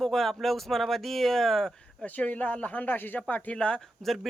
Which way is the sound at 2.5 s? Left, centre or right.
Left.